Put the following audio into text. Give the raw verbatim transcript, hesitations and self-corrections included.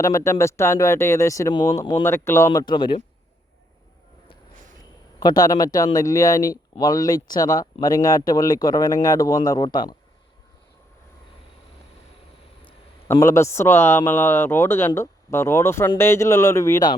Kottaramattam bus സ്റ്റാൻഡുമായിട്ട് ഏകദേശം ഒരു മൂന്ന് മൂന്നര കിലോമീറ്റർ വരും. കൊട്ടാരമറ്റം, നെല്ലിയാനി, വള്ളിച്ചിറ, മരങ്ങാട്ടുപള്ളി, കുറവിലങ്ങാട് പോകുന്ന റൂട്ടാണ്. നമ്മൾ ബസ് റോഡ് കണ്ടു. അപ്പോൾ റോഡ് ഫ്രണ്ടേജിലുള്ളൊരു വീടാണ്.